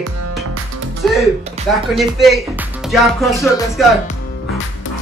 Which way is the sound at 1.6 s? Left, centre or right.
Centre.